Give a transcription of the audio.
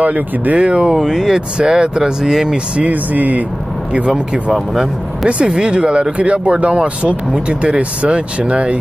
Olha o que deu, e etc, e MCs e vamos que vamos, né? Nesse vídeo, galera, eu queria abordar um assunto muito interessante, né? E